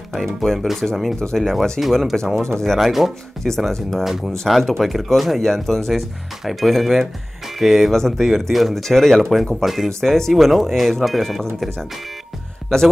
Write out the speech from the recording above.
Ahí me pueden ver ustedes a mí, entonces le hago así, bueno, empezamos a hacer algo, si están haciendo algún salto, cualquier cosa, y ya entonces ahí pueden ver que es bastante divertido, bastante chévere, ya lo pueden compartir ustedes y bueno, es una aplicación bastante interesante. La segunda